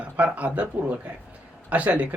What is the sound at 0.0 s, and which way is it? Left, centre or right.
Speech, right.